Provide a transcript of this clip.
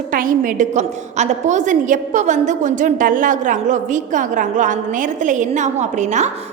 Time எடுக்கும். அந்த person எப்போ வந்து கொஞ்சம் டல் ஆகுறாங்களோ, வீக் ஆகுறாங்களோ, அந்த நேரத்தில் என்ன ஆகும் அப்படின்னா